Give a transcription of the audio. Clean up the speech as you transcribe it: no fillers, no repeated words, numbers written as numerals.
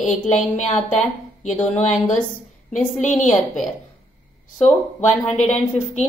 एक लाइन में आता है, ये दोनों angles means linear pair. So 115।